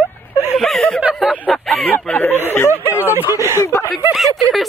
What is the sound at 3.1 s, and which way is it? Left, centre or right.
Speech, right.